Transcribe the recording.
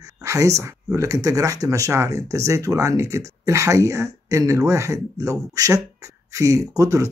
هيزعل، يقول لك أنت جرحت مشاعري، أنت إزاي تقول عني كده؟ الحقيقة إن الواحد لو شك في قدرة.